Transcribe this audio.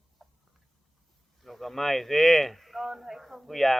ลูกก็ไม่สิ Con hãy không ผู้อยาก